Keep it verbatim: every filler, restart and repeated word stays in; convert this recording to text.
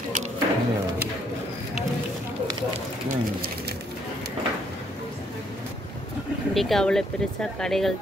இன்றைக்கு அவ்வளோ பெருசாக கடைகள்.